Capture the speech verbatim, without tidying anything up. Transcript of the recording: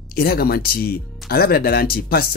Era agamba nti alabira ddala nti Pastor.